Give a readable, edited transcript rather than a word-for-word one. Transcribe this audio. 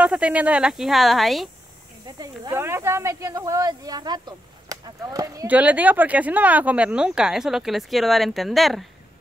Está teniendo de las quijadas ahí. Yo no estaba metiendo huevos desde ya rato. Acabo de venir. Yo les digo porque así no van a comer nunca. Eso es lo que les quiero dar a entender.